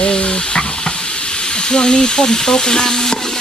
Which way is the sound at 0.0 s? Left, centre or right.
Left.